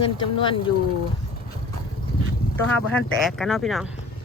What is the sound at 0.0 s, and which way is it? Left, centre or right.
Speech, centre.